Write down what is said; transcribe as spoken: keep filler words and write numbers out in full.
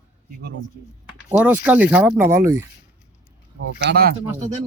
কি করুম? করস কালি খারাপ না, ভালোই। ও কাটা।